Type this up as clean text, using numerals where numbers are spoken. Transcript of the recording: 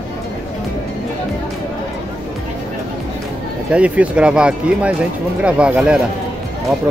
É até difícil gravar aqui, mas a gente vamos gravar, galera. Ó.